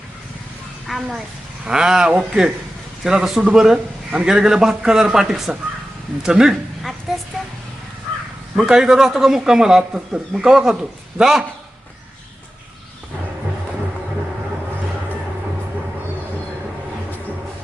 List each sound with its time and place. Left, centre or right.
0.9 s a child's voice: centre
1.6 s a man's voice: centre
7.1 s speech: centre
8.6 s a man's voice: centre